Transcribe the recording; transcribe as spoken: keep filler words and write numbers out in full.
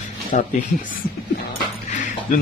Toppings.